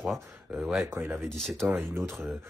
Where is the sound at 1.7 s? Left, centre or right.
Right.